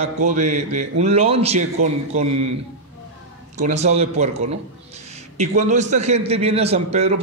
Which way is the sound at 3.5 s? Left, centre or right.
Centre.